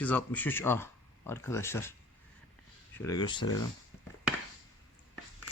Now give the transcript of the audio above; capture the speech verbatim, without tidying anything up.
Yüz altmış üç A arkadaşlar. Şöyle gösterelim.